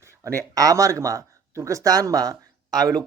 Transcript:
અને આ માર્ગમાં તુર્કસ્તાનમાં આવેલું.